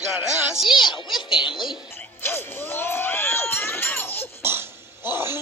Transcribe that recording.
Got us. Yeah, we're family.